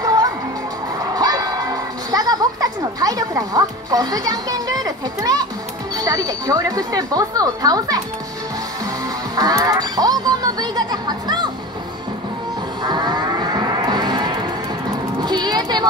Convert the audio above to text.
はい、下が僕たちの体力だよ。ボスじゃんけんルール説明。2人で協力してボスを倒せ。黄金の V ガチャ発動。消えても。